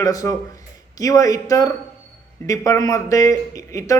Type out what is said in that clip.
असो किंवा इतर डिपार्टमेंटमध्ये इतर.